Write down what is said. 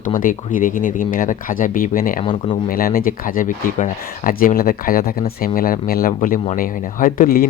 তোমাদের ঘুরিয়ে দেখিনি। এদিকে মেলাতে খাজা বিক্রি করে, এমন কোনো মেলা নেই যে খাজা বিক্রি করে না। আর যে মেলাতে খাজা থাকে না সে মেলা মেলা বলে মনেই হয় না। হয়তো।